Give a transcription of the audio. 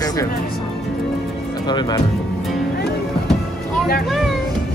Okay. I thought it mattered.